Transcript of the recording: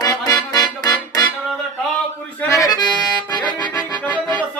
ಅನ್ನದಿಂದ ಪರಿಪೂರ್ಣರಾದ ಕಾ ಪುರುಷರೇ, ಇಡೀ ಕದನದ.